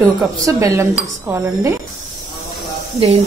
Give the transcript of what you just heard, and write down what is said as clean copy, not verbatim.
2 cups బెల్లం తీసుకోవాలండి. దీంట్లో.